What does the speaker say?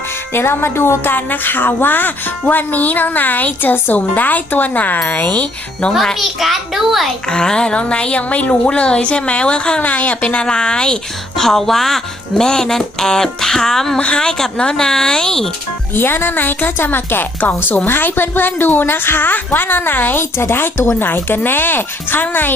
เดี๋ยวเรามาดูกันนะคะว่าวันนี้น้องไนท์จะสุ่มได้ตัวไหน น้องไนท์ เพราะมีการ์ดด้วย น้องไนท์ยังไม่รู้เลยใช่ไหมว่าข้างในอ่ะเป็นอะไร เพราะว่าแม่นั้นแอบทำให้กับน้องไนท์เดี๋ยวน้องไนท์ก็จะมาแกะกล่องสุ่มให้เพื่อนๆดูนะคะ ว่าน้องไนท์จะได้ตัวไหนกันแน่ ข้างใน